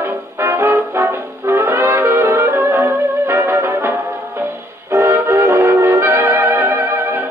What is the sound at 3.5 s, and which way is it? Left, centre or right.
Music, right.